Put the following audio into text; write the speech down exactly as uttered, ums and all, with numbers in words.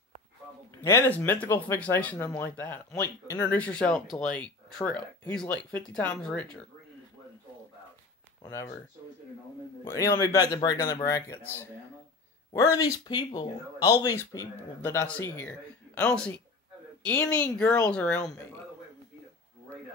Yeah, this mythical fixation I'm like that. I'm like, introduce yourself to, like, Tripp. He's like fifty times richer. Whatever. But anyway, let me back to break down the brackets. Where are these people? All these people that I see here. I don't see any girls around me.